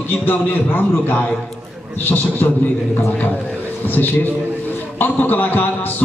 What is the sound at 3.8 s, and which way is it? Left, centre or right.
A man's voice, left.